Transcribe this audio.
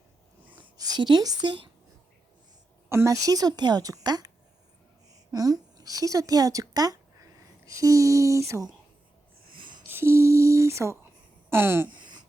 시리우스. 엄마 시소 태워줄까? 응? 시소 태워줄까? 시소. 시소. 응.